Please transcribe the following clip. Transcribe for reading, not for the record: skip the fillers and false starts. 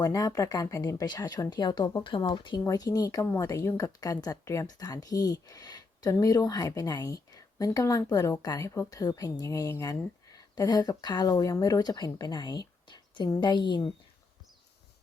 หัวหน้าปราการแผ่นดินประชาชนที่เอาตัวพวกเธอมาทิ้งไว้ที่นี่ก็มัวแต่ยุ่งกับการจัดเตรียมสถานที่ จนไม่รู้หายไปไหน เหมือนกำลังเปิดโอกาสให้พวกเธอเผ่นยังไงอย่างนั้น แต่เธอกับคาร์โลยังไม่รู้จะเผ่นไปไหน จึงได้ยิน